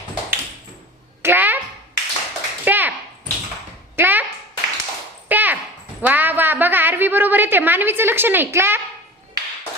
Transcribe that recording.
Clap, tap, clap, tap. वा वा, बघा, आरवी बरोबर येते, मानवीचं लक्ष नाही. क्लॅप.